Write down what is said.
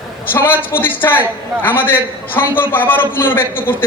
সমাজ প্রতিষ্ঠায় আমাদের সংকল্প আবারও পুনর্ব্যক্ত করতে।